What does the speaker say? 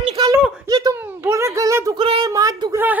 निकालो, ये तुम बोल रहे गला दुख रहा है, माथ दुख रहा है।